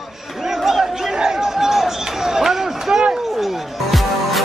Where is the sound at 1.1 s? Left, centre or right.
Centre.